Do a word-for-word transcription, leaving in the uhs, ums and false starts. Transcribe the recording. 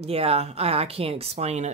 Yeah, I, I can't explain it.